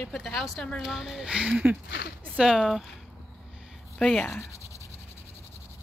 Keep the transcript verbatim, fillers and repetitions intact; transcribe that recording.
Put the house numbers on it. So, but yeah.